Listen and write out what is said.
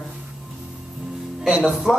And the flood.